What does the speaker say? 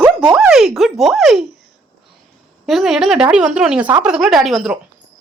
Good boy, good boy. எடுங்க எடுங்க, daddy வந்துடும். நீங்கள் சாப்பிட்றதுக்குள்ள டாடி வந்துடும்.